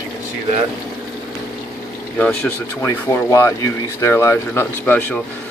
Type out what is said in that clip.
You can see that. You know, it's just a 24 watt UV sterilizer, nothing special.